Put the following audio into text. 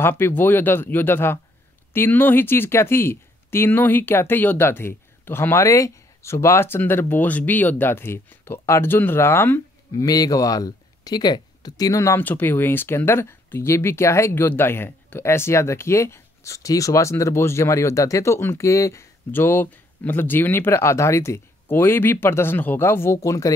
वहाँ पे वो योद्धा था। तीनों ही चीज क्या थी, तीनों ही क्या थे, योद्धा थे। तो हमारे सुभाष चंद्र बोस भी योद्धा थे। तो अर्जुन राम मेघवाल, ठीक है। तो तीनों नाम छुपे हुए हैं इसके अंदर, तो ये भी क्या है, योद्धा ही है। तो ऐसे याद रखिए, ठीक, सुभाष चंद्र बोस जी हमारे योद्धा थे, तो उनके जो मतलब जीवनी पर आधारित कोई भी प्रदर्शन होगा वो कौन करेगा?